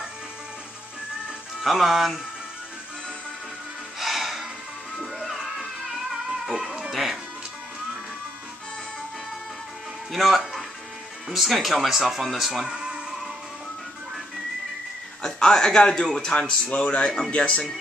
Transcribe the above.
Come on. Oh, damn. You know what? I'm just gonna kill myself on this one. I gotta do it with time slowed, I'm guessing.